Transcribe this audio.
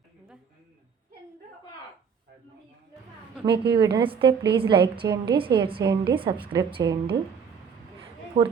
మీకు ఈ వీడియో నచ్చితే ప్లీజ్ లైక్ చేయండి, షేర్ చేయండి, సబ్స్క్రైబ్ చేయండి.